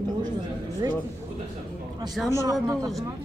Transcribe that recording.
Можно, знаете, за молодого.